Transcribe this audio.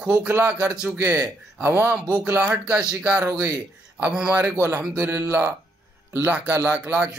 खोखला कर चुके हैं, अवाम बौखलाहट का शिकार हो गई। अब हमारे को अल्हम्दुलिल्लाह अल्लाह का लाख लाख।